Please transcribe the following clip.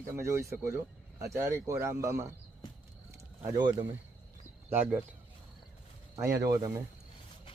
તમે જોઈ શકો છો આ ચારેકોર આંબામાં. આ જુઓ તમે લાગત, અહીંયા જુઓ તમે.